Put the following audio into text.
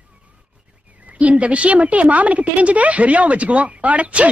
இந்த விஷயம் மட்டும் என் மாமனுக்கு தெரிஞ்சது தெரியாம வச்சுக்குவோம்.